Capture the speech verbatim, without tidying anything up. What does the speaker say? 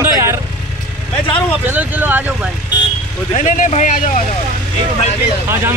यार मैं जा रहा हूँ वापस। चलो चलो आ जाओ भाई। नहीं नहीं नहीं भाई आ जाओ आ जाओ। एक भाई हाँ।